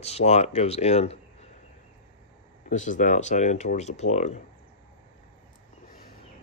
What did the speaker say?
Slot goes in. This is the outside end towards the plug.